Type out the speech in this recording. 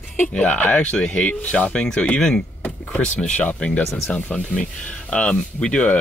Yeah, I actually hate shopping, so even Christmas shopping doesn't sound fun to me. We do a